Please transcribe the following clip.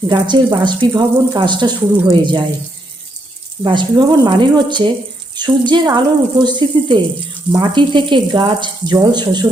গাছের বাষ্পীভবন কাজটা শুরু হয়ে যায়। বাষ্পীভবন মানে হচ্ছে সূর্যের আলোর উপস্থিতিতে মাটি থেকে গাছ জল শোষণ।